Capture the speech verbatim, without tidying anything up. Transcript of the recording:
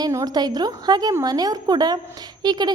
ನೋಡ್ತಾ ಇದ್ರು. ಹಾಗೆ ಮನೆಯವ್ರು ಕೂಡ ಈ ಕಡೆ.